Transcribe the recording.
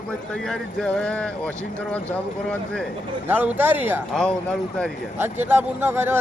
તૈયારી જ છે, હવે વોશિંગ કરવાનું ચાલુ કરવાનું છે. નળ ઉતારી ગયા? હા, નળ ઉતારી ગયા. અને કેટલા ફૂટનો કર્યો?